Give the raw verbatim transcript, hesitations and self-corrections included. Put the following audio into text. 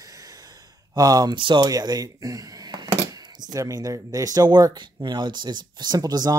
Um, so yeah, they, I mean, they they still work. You know, it's, it's simple design.